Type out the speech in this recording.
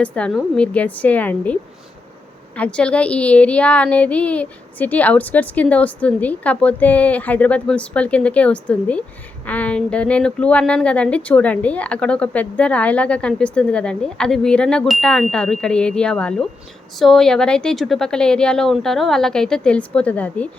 చేస్తాను, మీరు గెస్ చేయండి. యాక్చువల్గా ఈ ఏరియా అనేది సిటీ అవుట్స్కర్ట్స్ కింద వస్తుంది, కాకపోతే హైదరాబాద్ మున్సిపల్ కిందకే వస్తుంది. అండ్ నేను క్లూ అన్నాను కదండి, చూడండి అక్కడ ఒక పెద్ద రాయిలాగా కనిపిస్తుంది కదండి, అది వీరన్న గుట్ట అంటారు ఇక్కడ ఏరియా వాళ్ళు. సో ఎవరైతే ఈ చుట్టుపక్కల ఏరియాలో ఉంటారో వాళ్ళకైతే తెలిసిపోతుంది అది.